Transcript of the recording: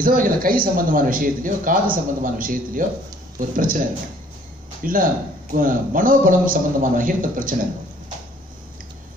ஏதோ வகையில் கை சம்பந்தமான விஷயத்திலையோ காது சம்பந்தமான விஷயத்திலையோ ஒரு பிரச்சனை இருக்கும். இல்லை மனோபலம் சம்பந்தமான வகையில் ஒரு பிரச்சனை இருக்கும்.